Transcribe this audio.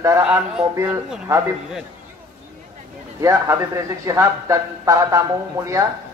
Kendaraan mobil Habib, ya, Habib Rizieq Shihab dan para tamu mulia.